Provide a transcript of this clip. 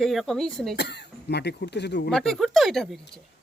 এইরকমই শুনেছি। মাটি খুঁড়তে শুধু ওগুলো? মাটি খুঁড়তে ওইটা বেরিয়েছে।